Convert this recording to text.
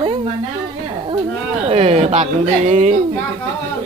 Ê, tăng đi.